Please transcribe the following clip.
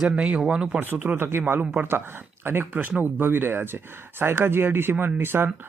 નહીં હોવાનું પણ સૂત્રો થકી માલુમ પડતા અનેક પ્રશ્નો ઉદ્ભવી રહ્યા છે. સાયખા જીઆઈડીસીમાં નિશાન.